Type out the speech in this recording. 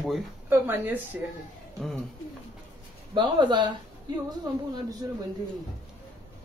Boye. Oh, ma nièce chérie. Bango bazala yo ozozwa mbongo na biso boye ndenge.